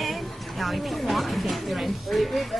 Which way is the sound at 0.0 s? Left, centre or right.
Centre.